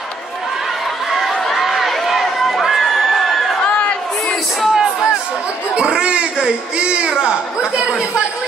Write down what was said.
Прыгай, Ира! Губерниев.